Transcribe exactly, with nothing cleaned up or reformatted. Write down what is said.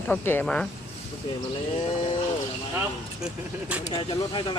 เท่าแก่มา โอเคมาแล้ว ครับ แกจะลดให้เท่าไหร่